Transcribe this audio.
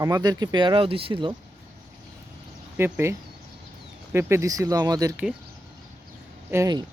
আমাদেরকে পেয়ারাও দিছিল, পেঁপে পেঁপে দিছিল আমাদেরকে। এই।